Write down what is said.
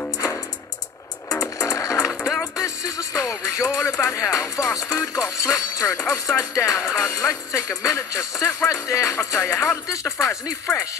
Now this is a story all about how fast food got flipped, turned upside down. And I'd like to take a minute, just sit right there. I'll tell you how to dish the fries and eat fresh.